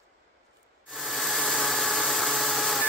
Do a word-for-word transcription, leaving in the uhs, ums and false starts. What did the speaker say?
(no speech)